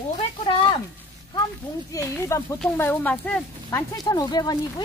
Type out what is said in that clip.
500g 한 봉지에 일반 보통 매운맛은 17,500원이고요.